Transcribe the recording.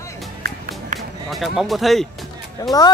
Và cắt bóng của Thi. Chân lên.